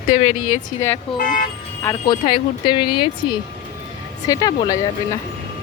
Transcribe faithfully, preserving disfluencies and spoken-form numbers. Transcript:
ঘুরতে বেরিয়েছি দেখো, আর কোথায় ঘুরতে বেরিয়েছি সেটা বলা যাবে না।